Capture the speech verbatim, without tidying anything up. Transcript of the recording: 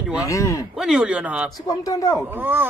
Mm. Kwani uliona wapi? Si kwa mtandao tu. Oh.